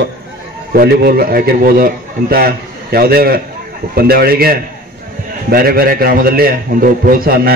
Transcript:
Volleyball ಆಗಿರ್ಬೋದು, ಇಂಥ ಯಾವುದೇ ಪಂದ್ಯಾವಳಿಗೆ ಬೇರೆ ಬೇರೆ ಗ್ರಾಮದಲ್ಲಿ ಒಂದು ಪ್ರೋತ್ಸಾಹನ.